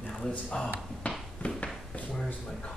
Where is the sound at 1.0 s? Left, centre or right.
Left.